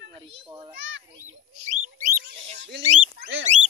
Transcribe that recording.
Ngarikol. Billy, Del.